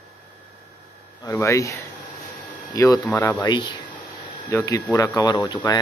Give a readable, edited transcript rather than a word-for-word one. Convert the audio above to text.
और भाई ये तुम्हारा भाई जो कि पूरा कवर हो चुका है।